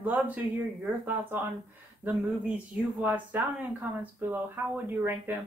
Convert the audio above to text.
Love to hear your thoughts on the movies you've watched down in the comments below. How would you rank them?